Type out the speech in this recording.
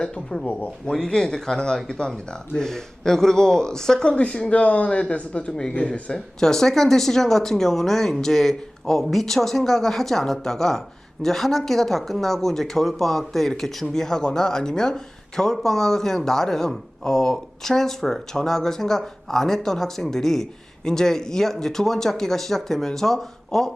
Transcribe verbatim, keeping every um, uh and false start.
토플 보고 뭐 이게 이제 가능하기도 합니다. 네네. 네, 그리고 second decision에 대해서도 좀 얘기해 주셨어요? 자, second decision 같은 경우는 이제 어, 미처 생각을 하지 않았다가 이제 한 학기가 다 끝나고 이제 겨울방학 때 이렇게 준비하거나 아니면 겨울방학을 그냥 나름 어, transfer 전학을 생각 안 했던 학생들이 이제 이 학- 이제 두 번째 학기가 시작되면서 어.